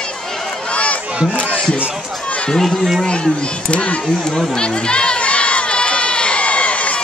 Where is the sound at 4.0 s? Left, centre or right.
Centre.